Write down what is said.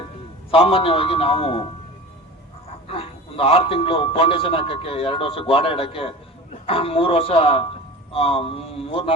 ಸಾಮಾನ್ಯವಾಗಿ ನಾವು ಒಂದು 6 ತಿಂಗಳು ಫೌಂಡೇಶನ್ ಹಾಕಕ್ಕೆ, 2 ವರ್ಷ ಗೋಡೆ ಇಡಕ್ಕೆ, 3 ವರ್ಷ, 3-4.